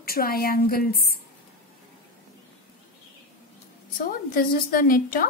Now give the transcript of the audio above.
Triangles. So this is the net top.